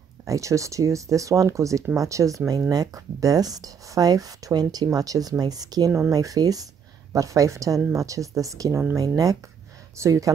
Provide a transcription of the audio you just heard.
I chose to use this one because it matches my neck best. 520 matches my skin on my face, but 510 matches the skin on my neck. So you can